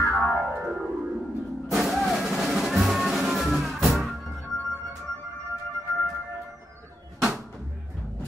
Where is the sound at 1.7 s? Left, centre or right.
Centre.